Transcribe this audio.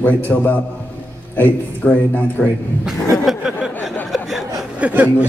Wait till about 8th grade, 9th grade. The English.